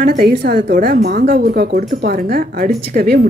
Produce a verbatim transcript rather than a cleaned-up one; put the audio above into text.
தயிர் சாதத்தோட மாங்காய் ஊறுகாய் கொடுத்து பாருங்கள், அடிச்சுக்கவே முடியாது.